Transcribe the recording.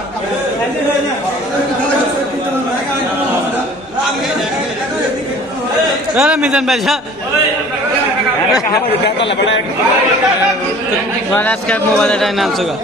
আরে মিজান ভাই, আজকে মোবাইল এটা নামছো।